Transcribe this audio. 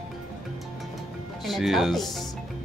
And she is.